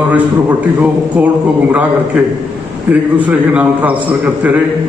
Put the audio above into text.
और इस प्रॉपर्टी को कोर्ट को गुमराह करके एक दूसरे के नाम ट्रांसफर करते रहे।